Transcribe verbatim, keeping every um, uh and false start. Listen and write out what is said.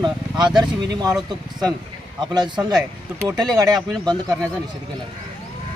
आदर्श mini मालवाहतूक संघ आपला संघ आहे, तो टोटली गाड्या आपण बंद करण्याचा निषेध केला आहे.